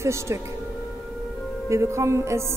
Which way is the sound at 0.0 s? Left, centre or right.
Right.